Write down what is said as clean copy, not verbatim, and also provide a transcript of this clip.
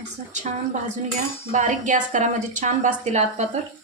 असं छान भाजून घ्या. बारीक गॅस करा म्हणजे छान भाजतील आतपातर.